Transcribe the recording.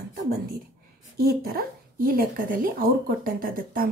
ಅಂತ ಬಂದಿದೆ. ಈ ಥರ ಈ ಲೆಕ್ಕದಲ್ಲಿ ಅವ್ರು ಕೊಟ್ಟಂಥ ದತ್ತಾಂಶ.